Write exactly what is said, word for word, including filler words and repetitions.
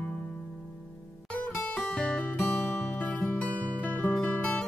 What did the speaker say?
(no speech)